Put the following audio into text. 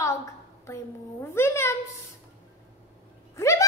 By Mo Willems.